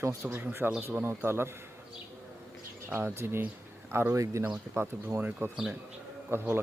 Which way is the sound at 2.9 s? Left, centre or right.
Right.